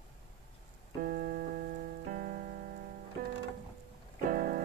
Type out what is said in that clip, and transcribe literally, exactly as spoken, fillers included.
(no speech)